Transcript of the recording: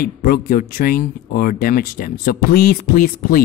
Broke your train or damage them. So please, please, please.